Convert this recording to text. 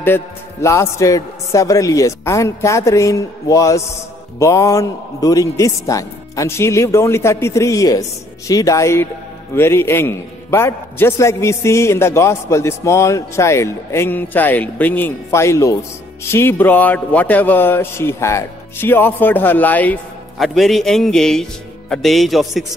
Death lasted several years, and Catherine was born during this time, and she lived only 33 years. She died very young. But just like we see in the gospel, the small child, young child, bringing 5 loaves, she brought whatever she had. She offered her life at very young age, at the age of 16.